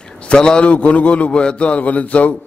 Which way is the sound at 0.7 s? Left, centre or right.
Left.